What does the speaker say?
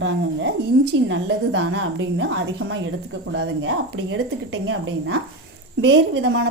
சொல்கிறாங்கங்க. இஞ்சி நல்லது தானே அப்படின்னு அதிகமாக எடுத்துக்க கூடாதுங்க. அப்படி எடுத்துக்கிட்டீங்க அப்படின்னா வேறு விதமான